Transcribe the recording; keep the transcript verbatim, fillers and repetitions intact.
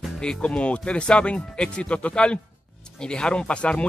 Eh, como ustedes saben, éxito total, y dejaron pasar mucho.